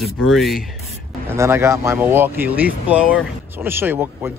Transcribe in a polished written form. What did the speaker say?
Debris. And then I got my Milwaukee leaf blower. I just want to show you what